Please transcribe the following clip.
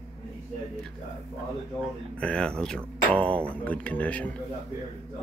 Yeah, those are all in good condition.